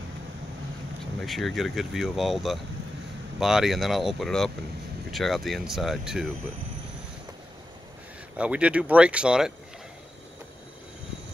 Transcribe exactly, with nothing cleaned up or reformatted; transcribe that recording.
So make sure you get a good view of all the body, and then I'll open it up and you can check out the inside too. But uh, we did do brakes on it.